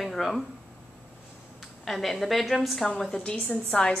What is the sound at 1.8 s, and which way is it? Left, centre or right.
A woman's voice, centre.